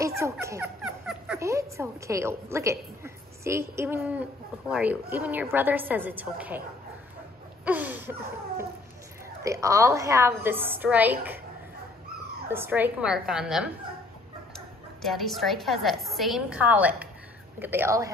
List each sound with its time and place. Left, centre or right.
0.2 s a woman's voice: centre
7.6 s a woman's voice: centre
9.4 s a woman's voice: centre
12.4 s a woman's voice: centre
15.0 s a woman's voice: centre